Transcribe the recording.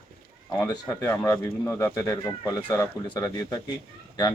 আমাদের সাথে আমরা বিভিন্ন জাতের এরকম ফলের চারা, ফুলের চারা দিয়ে থাকি।